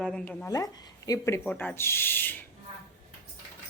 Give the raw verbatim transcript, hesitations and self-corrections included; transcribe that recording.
கூடாதுன்றனால இப்படி போட்டாச்சு.